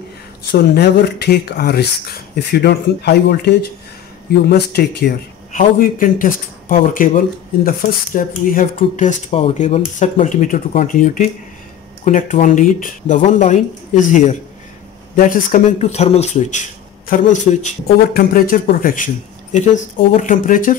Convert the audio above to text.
So never take a risk. If you don't high voltage, you must take care. How we can test power cable? In the first step, we have to test power cable. Set multimeter to continuity. Connect one lead. The one line is here. That is coming to thermal switch. Thermal switch over temperature protection. It is over temperature.